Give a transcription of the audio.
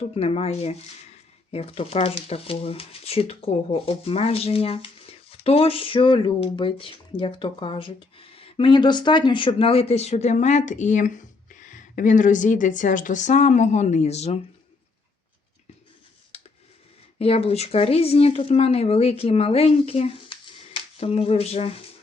Тут немає, як то кажуть, такого чіткого обмеження. Хто що любить, як то кажуть. Мені достатньо, щоб налити сюди мед, і він розійдеться аж до самого низу. Яблучка різні тут в мене, і великі, і маленькі, тому ви вже